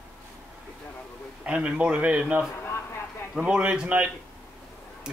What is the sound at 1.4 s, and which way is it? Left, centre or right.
Speech, centre.